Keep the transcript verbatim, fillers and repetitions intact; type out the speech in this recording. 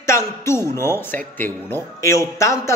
settantuno, settantuno e ottanta.